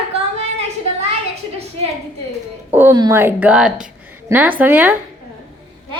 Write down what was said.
Comment, 100টা like, 100টা share দিতে হবে। ও মাই god, না সামিয়া?